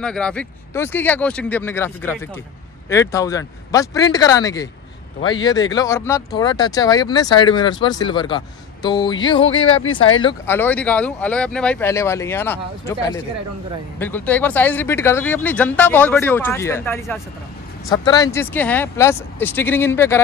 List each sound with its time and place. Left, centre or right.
0.0 s speech: centre